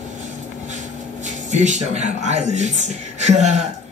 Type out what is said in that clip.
Fish don't have eyelids.